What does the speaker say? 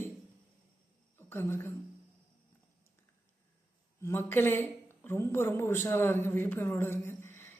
உட்காந்துருக்காங்க. மக்களே, ரொம்ப ரொம்ப உஷாராக இருங்க, விழிப்புணர்வோடு இருங்க.